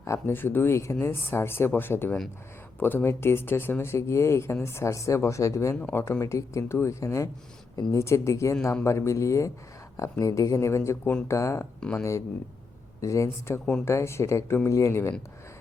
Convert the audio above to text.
আপনি শুধু এখানে সার্চে বসায় দেবেন। প্রথমে টেস্ট এসএমএসে গিয়ে এখানে সার্চে বসায় দেবেন, অটোমেটিক কিন্তু এখানে নিচের দিকে নাম্বার মিলিয়ে আপনি দেখে নেবেন যে কোনটা মানে রেঞ্জটা কোনটায়, সেটা একটু মিলিয়ে নেবেন।